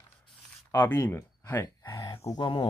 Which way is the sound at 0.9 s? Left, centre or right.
Left.